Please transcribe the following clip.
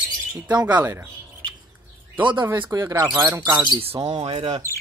Então, galera, toda vez que eu ia gravar era um carro de som, era.